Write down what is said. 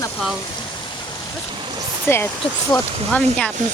На паузу. Все, ту фотку гавнятну.